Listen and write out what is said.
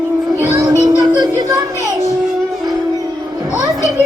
Yıl 1915. 18.